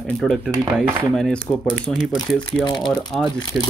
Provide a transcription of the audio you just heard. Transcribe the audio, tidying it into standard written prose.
Introductory price. तो मैंने इसको परसों ही परचेज़ किया और आज इसके